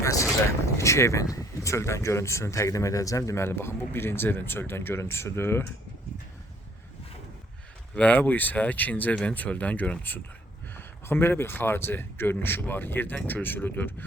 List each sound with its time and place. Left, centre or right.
0.0 s vehicle: left
0.4 s speech: left
3.4 s speech: left
7.9 s speech: left
10.8 s speech: left